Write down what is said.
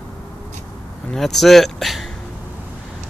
And that's it.